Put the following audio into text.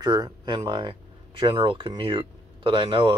In my general commute that I know